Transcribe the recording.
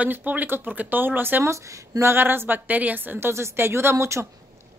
Baños públicos, porque todos lo hacemos, no agarras bacterias, entonces te ayuda mucho.